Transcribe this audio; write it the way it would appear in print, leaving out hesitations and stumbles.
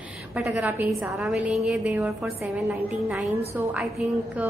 But अगर आप यही ज़ारा में लेंगे, they were for 799. So I think.